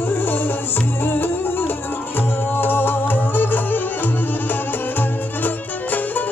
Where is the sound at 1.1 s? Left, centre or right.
Left.